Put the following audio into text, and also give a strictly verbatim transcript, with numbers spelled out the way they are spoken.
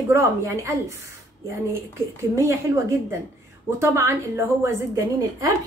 جرام، يعني ألف، يعني كمية حلوة جدا. وطبعا اللي هو زيت جنين القمح.